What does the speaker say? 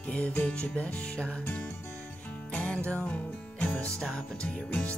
Give it your best shot, and don't ever stop until you reach.